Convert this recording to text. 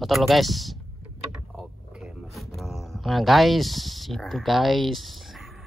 Foto lo guys. Oke Mas Bro. Nah guys, itu guys.